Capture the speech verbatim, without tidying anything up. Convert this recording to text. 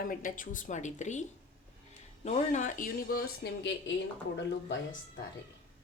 ಪಿರಮಿಡ್ನ choose ಮಾಡಿದ್ರಿ. ನೋಡೋಣ, universe ನಿಮಗೆ ಏನು ಕೊಡಲು ಬಯಸ್ತಾರೆ.